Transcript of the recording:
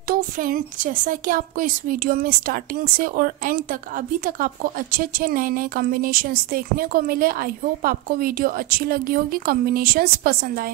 तो फ्रेंड्स, जैसा कि आपको इस वीडियो में स्टार्टिंग से और एंड तक अभी तक आपको अच्छे अच्छे नए नए कॉम्बिनेशंस देखने को मिले। I hope आपको वीडियो अच्छी लगी होगी, कॉम्बिनेशंस पसंद आए।